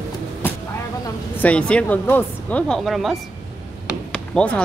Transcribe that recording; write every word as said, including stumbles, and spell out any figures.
seiscientos dos. ¿No va a cobrar más? Vamos a